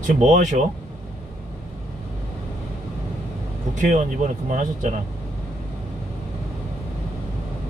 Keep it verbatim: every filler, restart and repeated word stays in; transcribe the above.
지금 뭐 하셔? 국회의원 이번에 그만하셨잖아.